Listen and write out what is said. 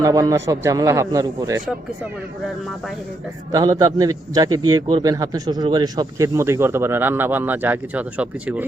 রান্না বান্না সব ঝামেলা আপনার উপরে। সবকিছু আমার উপরে, আর মা বাইরের কাজ করে। তাহলে তো আপনি যাকে বিয়ে করবেন আপনার শ্বশুর বাড়ির সব খেদমতই করতে পারবেন, রান্না বান্না যা কিছু আছে সবকিছু করতে।